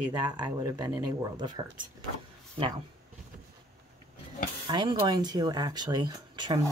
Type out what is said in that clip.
That, I would have been in a world of hurt. Now, I'm going to actually trim.